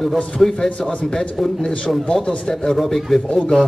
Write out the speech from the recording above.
Du wirst früh, fällst du aus dem Bett, unten ist schon Water Step Aerobic with Olga.